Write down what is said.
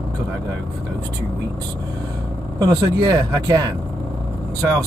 Could I go for those 2 weeks? And I said, yeah, I can. So I've